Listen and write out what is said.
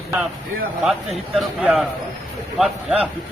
570 રૂપિયા, 5.